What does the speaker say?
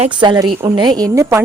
Salary உன்னை என்ன பண்ண.